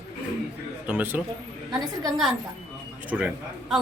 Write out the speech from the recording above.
ತಮ್ಮ ಹೆಸರು? ನನ್ನ ಹೆಸರು ಗಂಗಾ ಅಂತ. ಸ್ಟೂಡೆಂಟ್.